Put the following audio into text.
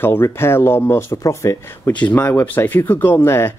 Called Repair Lawnmowers for Profit, which is my website. If you could go on there.